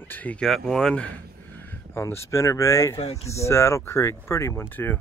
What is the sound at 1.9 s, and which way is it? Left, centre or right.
Speech, left.